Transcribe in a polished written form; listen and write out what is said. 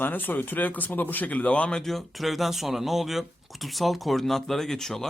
Tane soruyor. Türev kısmı da bu şekilde devam ediyor. Türevden sonra ne oluyor? Kutupsal koordinatlara geçiyorlar.